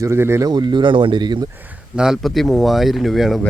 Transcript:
തൃശ്ശൂർ ജില്ലയിലെ ഒല്ലൂരാണ് വണ്ടി ഇരിക്കുന്നത്. 43,000 രൂപയാണ്.